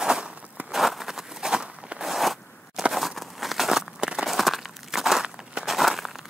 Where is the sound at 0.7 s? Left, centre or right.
Centre.